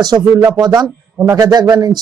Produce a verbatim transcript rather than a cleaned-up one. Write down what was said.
শফিউল্লাহ প্রধান, ওনাকে দেখবেন।